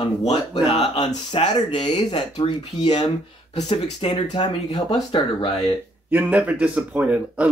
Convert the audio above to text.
On Whatnot on Saturdays at 3 p.m. Pacific Standard Time, and you can help us start a riot. You're never disappointed.